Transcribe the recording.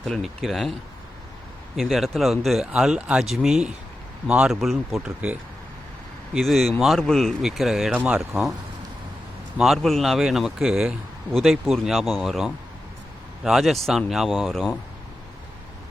இடத்துல நிற்கிறேன். இந்த இடத்துல வந்து அல் அஜ்மி மார்பிள்னு போட்டிருக்கு. இது மார்பிள் விற்கிற இடமா இருக்கும். மார்பிள்னாவே நமக்கு உதய்பூர் ஞாபகம் வரும், ராஜஸ்தான் ஞாபகம் வரும்.